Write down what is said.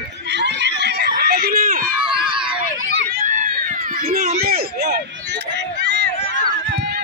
Ambil, Juna. Juna, ambil. Ya.